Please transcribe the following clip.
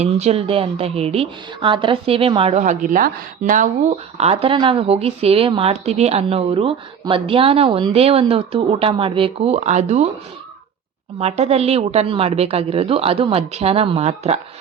ಎಂಜಲ್ದೆ ಅಂತ ಹೇಳಿ ಆ ಥರ ಸೇವೆ ಮಾಡೋ ಹಾಗಿಲ್ಲ. ನಾವು ಆ ಥರ ನಾವು ಹೋಗಿ ಸೇವೆ ಮಾಡ್ತೀವಿ ಅನ್ನೋರು ಮಧ್ಯಾಹ್ನ ಒಂದೇ ಒಂದು ಹೊತ್ತು ಊಟ ಮಾಡಬೇಕು. ಅದು ಮಠದಲ್ಲಿ ಊಟ ಮಾಡಬೇಕಾಗಿರೋದು, ಅದು ಮಧ್ಯಾಹ್ನ ಮಾತ್ರ.